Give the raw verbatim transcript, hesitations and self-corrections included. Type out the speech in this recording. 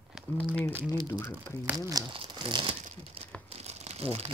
Не, не дуже приємно, в принципі. О,